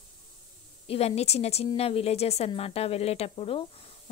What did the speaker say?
ఇవన్నీ చిన్న చిన్న విలేజెస్ అన్నమాట వెళ్ళేటప్పుడు.